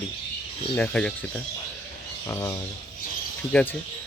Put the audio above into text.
দেখা যাক সেটা। আর ঠিক আছে।